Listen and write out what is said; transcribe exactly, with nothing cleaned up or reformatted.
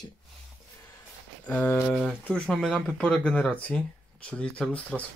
Eee, tu już mamy lampy po regeneracji, czyli te lustra.